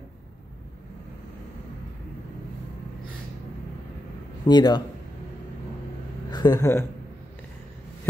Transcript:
Nhìn được.